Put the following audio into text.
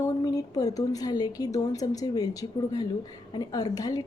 2 minute परतून झाले की 2 चमचे वेलची पूड घालू आणि अर्धा लिटर.